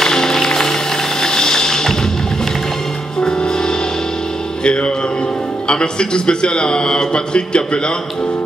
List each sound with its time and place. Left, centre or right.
0.0 s music: centre
3.3 s music: centre
4.6 s a man's voice: left